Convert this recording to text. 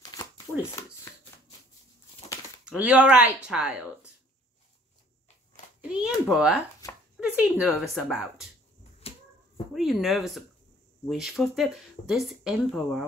What is this? Are you all right, child? The Emperor? What is he nervous about? What are you nervous about? Wish fulfilled. This Emperor.